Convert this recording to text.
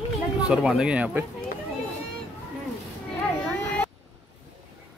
Sir बांधेंगे यहाँ पे।